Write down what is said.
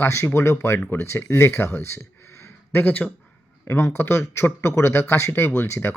কাশি বলেও পয়েন্ট করেছে, লেখা হয়েছে, দেখেছো? এবং কত ছোট্ট করে দেখ, কাশিটাই বলছি দেখো।